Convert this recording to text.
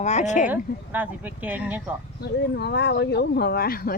ว่าแข่ง เราสิไปแกงหยังเกาะ มื้ออื่นหมอว่าบ่อยู่ หมอว่า